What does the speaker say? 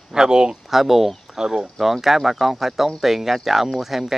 Hơi buồn. Hơi buồn. Hơi buồn. Còn cái bà con phải tốn tiền ra chợ mua thêm cây.